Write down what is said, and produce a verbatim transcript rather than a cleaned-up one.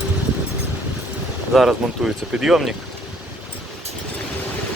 Зараз монтується підйомник.